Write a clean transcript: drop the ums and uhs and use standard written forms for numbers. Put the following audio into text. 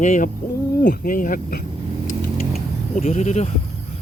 ไงครับโอ้ไงครับ โอ้เดี๋ยวเดี๋ยวเดี๋ยว